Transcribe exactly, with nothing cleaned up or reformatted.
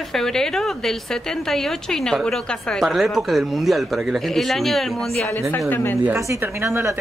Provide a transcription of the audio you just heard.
De febrero del setenta y ocho inauguró Casa de Para la época del Mundial, para que la gente se El año del Mundial, El año del exactamente. Mundial. Casi terminando la